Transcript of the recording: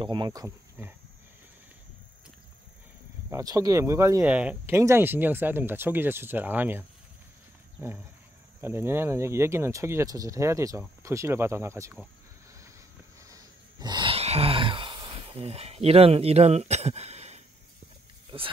요거만큼. 예. 초기에 물관리에 굉장히 신경 써야 됩니다. 초기 제초제를 안 하면. 예. 그러니까 내년에는 여기는 초기 제초제를 해야 되죠. 불씨를 받아놔 가지고. 예. 이런.